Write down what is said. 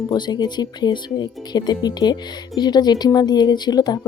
বসে গেছি ফ্রেশ হয়ে খেতে। পিঠেটা জেঠিমা দিয়ে গেছিলো। তারপর।